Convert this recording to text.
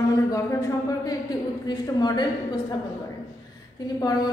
পরমাণুর গঠন সম্পর্কে একটি উৎকৃষ্ট মডেল উপস্থাপন করেন। তিনি পরমাণু।